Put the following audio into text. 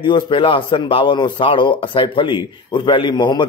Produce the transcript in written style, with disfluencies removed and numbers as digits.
દિવસ પહેલા હસન બાવાનો સાળો સૈફ અલી ઉર્ફે અલી મોહમ્મદ.